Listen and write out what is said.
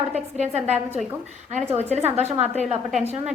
അവിടുത്തെ എക്സ്പീരിയൻസ് എന്താണെന്ന് ചോദിക്കും. അങ്ങനെ ചോദിച്ചാൽ സന്തോഷം മാത്രമേ ഉള്ളൂ. അപ്പോൾ ടെൻഷനൊന്നും.